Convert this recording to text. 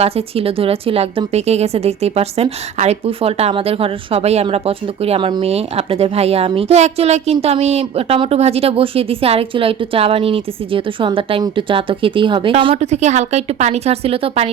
গাছে ছিল, ধরে ছিল, একদম পেকে গেছে, দেখতেই পারছেন। আর এই পুঁই ফলটা আমাদের ঘরের সবাই আমরা পছন্দ করি, আমার মেয়ে, আপনাদের ভাইয়া, আমি। তো এক চুলায় কিন্তু আমি টমেটো ভাজিটা বসিয়ে দিছি, আরেক চুলায় একটু চা বানিয়ে নিতেছি, যেহেতু সন্ধ্যার টাইম একটু চা তো খেতেই হবে। টমেটো থেকে হালকা একটু পানি ছাড়ছিল, তো পানি।